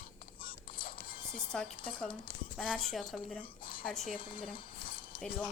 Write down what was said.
Siz takipte kalın. Ben her şeyi atabilirim. Her şeyi yapabilirim. Belli olmaz.